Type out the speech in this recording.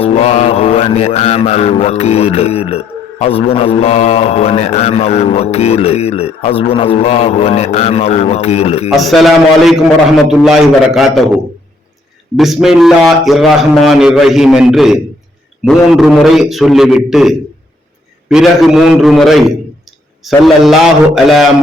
الله ونعم الوكيل. حسبنا الله ونعم الوكيل. حسبنا الله ونعم الوكيل. அஸ்ஸலாமு அலைக்கும் வரஹ்மத்துல்லாஹி வரகாத்தஹு. பிஸ்மில்லா இர்ரஹ்மான் இர்ரஹீம் என்று மூன்று முறை சொல்லிவிட்டு, பிறகு மூன்று முறை ஸல்லல்லாஹு அலா.